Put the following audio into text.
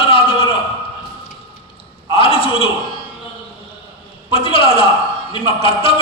ಆದವರು ಆಲಿಸುವುದು ಪತಿಗಳಾದ ನಿಮ್ಮ ಕರ್ತವ್ಯ.